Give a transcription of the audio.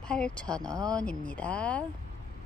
8,000원입니다.